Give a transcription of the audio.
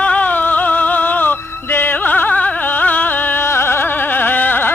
దేవా.